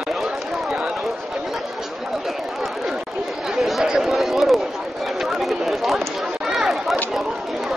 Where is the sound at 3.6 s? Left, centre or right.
Centre.